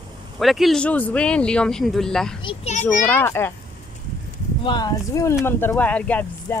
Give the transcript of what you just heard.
ولكن الجو زوين اليوم الحمد لله، الجو رائع. واه زوين المنظر واعر كاع بزاف.